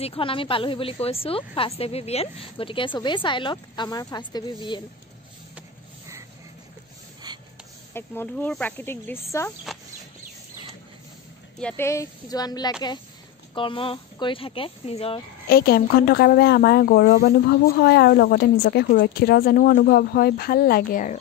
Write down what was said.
যিখন আমি পালোহি বুলি কৈছোঁ ফাৰ্ষ্ট APBN। গতিকে চবেই চাই লওক আমাৰ ফাৰ্ষ্ট APBN। এক মধুৰ প্ৰাকৃতিক দৃশ্য। ইয়াতেই জোৱানবিলাকে কৰ্ম কৰি থাকে নিজৰ। এই কেম্পখন থকাৰ বাবে আমাৰ গৌৰৱ অনুভৱো হয় আৰু লগতে নিজকে সুৰক্ষিত যেনো অনুভৱ হয়, ভাল লাগে আৰু।